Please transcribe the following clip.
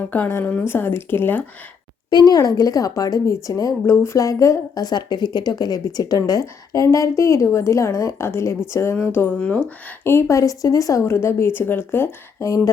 കാണാനൊന്നും സാധിക്കില്ല. പിന്നെയാണെങ്കിൽ Kappad ബീച്ചിന് blue flag സർട്ടിഫിക്കറ്റൊക്കെ ലഭിച്ചിട്ടുണ്ട്. 2020-ലാണ് അത് ലഭിച്ചതെന്ന് തോന്നുന്നു. ഈ പരിസ്ഥിതി സൗഹൃദ ബീച്ചുകൾക്ക്.